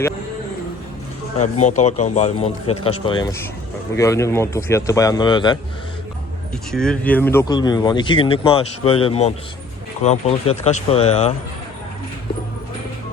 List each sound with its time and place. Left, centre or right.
1.6 s speech: left
6.7 s speech: centre; by 11.3 s left